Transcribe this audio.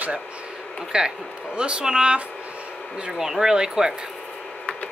That. Okay, pull this one off. These are going really quick.